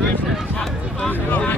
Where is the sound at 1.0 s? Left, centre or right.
Left.